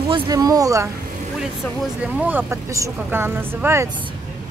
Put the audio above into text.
Возле мола, улица возле мола, подпишу, как она называется.